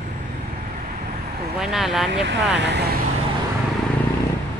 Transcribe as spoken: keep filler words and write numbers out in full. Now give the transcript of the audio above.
ปลูกไว้หน้าร้านเย็บผ้านะคะ